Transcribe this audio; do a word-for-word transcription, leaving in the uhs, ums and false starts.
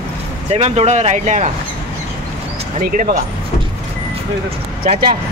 सई ma'am, थोडं राईटला या ना आणि इकडे बघा चाचा.